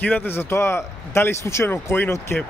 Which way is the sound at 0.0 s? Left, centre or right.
Left.